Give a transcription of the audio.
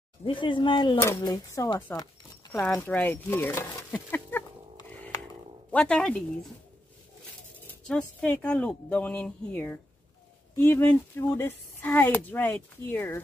This is my lovely soursop plant right here. What are these? Just take a look down in here. Even through the sides right here.